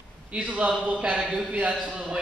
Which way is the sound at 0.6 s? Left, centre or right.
Right.